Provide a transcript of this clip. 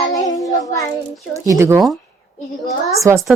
ఇదిగో స్వస్థ.